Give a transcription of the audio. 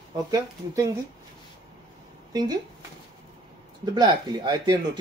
Okay, you think ഇത് ബ്ലാക്കിൽ 1800.